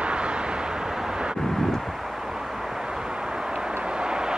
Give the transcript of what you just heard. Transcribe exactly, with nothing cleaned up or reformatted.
(no speech)